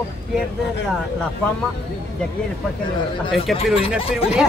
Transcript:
Pierde la fama de aquí en el Parque Libertad. Es que Pirulino es Pirulino.